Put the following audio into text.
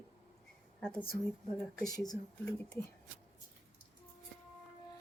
आता झोळीत बघा कशी झोपली ती.